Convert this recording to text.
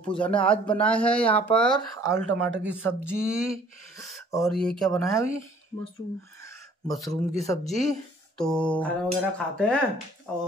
पूजा ने आज बनाया है यहाँ पर आलू टमाटर की सब्जी, और ये क्या बनाया अभी, मशरूम की सब्जी। तो खाना वगैरह खाते हैं। और।